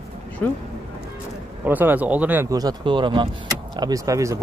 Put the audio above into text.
Shu. Xohlasangiz oldini ham ko'rsatib qo'yaveraman. ABS.